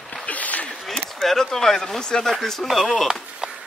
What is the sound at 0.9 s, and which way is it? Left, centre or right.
Speech, centre.